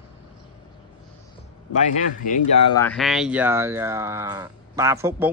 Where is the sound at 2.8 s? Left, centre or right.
Centre.